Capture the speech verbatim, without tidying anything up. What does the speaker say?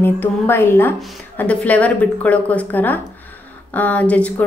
ತುಂಬ ಇಲ್ಲ, ಅದು ಫ್ಲೇವರ್ ಬಿಟ್ಕೊಳ್ಳೋಕ್ಕೋಸ್ಕರ ಜಜ್ಕೊಂಡು.